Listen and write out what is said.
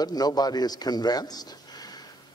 Nobody is convinced.